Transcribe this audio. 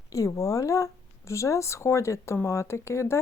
І вуаля, вже сходять томатики.